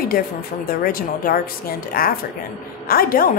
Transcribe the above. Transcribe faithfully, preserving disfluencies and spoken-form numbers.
Different from the original dark-skinned African. I don't.